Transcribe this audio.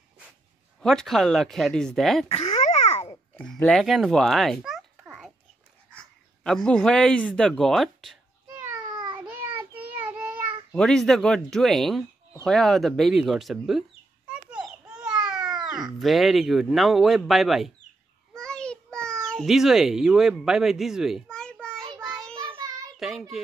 What color cat is that? Color. Black and white. Abbu, where is the goat? What is the goat doing? Where are the baby goats, Abbu? Very good. Now wave bye-bye. Bye-bye. This way. You wave bye-bye this way. Bye-bye. Bye-bye. Thank you.